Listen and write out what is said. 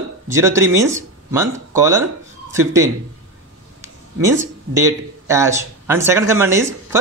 03 means month, colon 15 means date hash. And second command is for